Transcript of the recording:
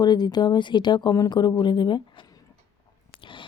করে দিতে হবে সেটাও কমেন্ট করে বলে দেবে।